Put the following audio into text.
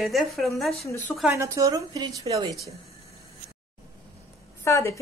De fırında şimdi su kaynatıyorum pirinç pilavı için. Sade.